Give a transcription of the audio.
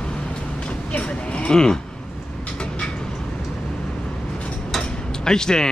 全部ね。うん。愛して。